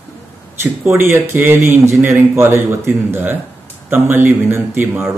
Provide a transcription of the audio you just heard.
ಚಿಕ್ಕೋಡಿಯ KLE engineering college ವತಿಯಿಂದ ತಮ್ಮಲ್ಲಿ ವಿನಂತಿ.